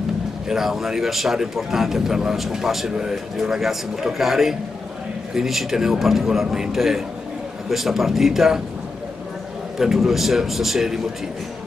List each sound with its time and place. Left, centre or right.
0.5 s a man's voice: centre
9.8 s a man's voice: centre